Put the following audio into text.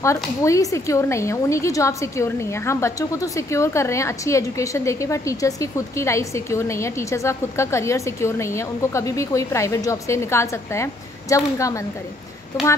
और वही सिक्योर नहीं है, उन्हीं की जॉब सिक्योर नहीं है। हम बच्चों को तो सिक्योर कर रहे हैं अच्छी एजुकेशन देके, पर टीचर्स की खुद की लाइफ सिक्योर नहीं है, टीचर्स का खुद का करियर सिक्योर नहीं है। उनको कभी भी कोई प्राइवेट जॉब से निकाल सकता है जब उनका मन करे। तो वहाँ।